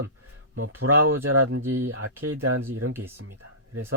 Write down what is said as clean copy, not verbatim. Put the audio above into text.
뭐 브라우저라든지 아케이드라든지 이런 게 있습니다. 그래서